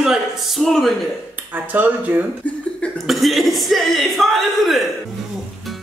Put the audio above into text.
Like swallowing it. I told you. It's hard, isn't it?